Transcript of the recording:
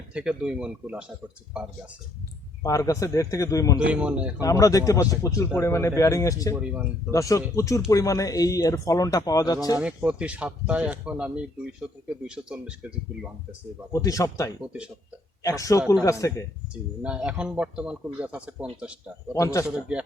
থেকে 2 মণ কুল আশা করছি পার গাছে। পার গাছে 1.5 থেকে 2 মণ। 2 মণ এখন আমরা দেখতে পাচ্ছি প্রচুর পরিমাণে বেয়ারিং এসছে। দর্শক, প্রচুর পরিমাণে এই এর ফলনটা পাওয়া যাচ্ছে। আমি প্রতি সপ্তাহে এখন আমি 200 থেকে 240 কেজি কুল ভাঙতেছি এবার। প্রতি সপ্তাহে? প্রতি সপ্তাহে। 100 কুল গাছ থেকে? জি না, এখন বর্তমান কুল গাছ আছে 50টা। 50টা। গ্যাপ।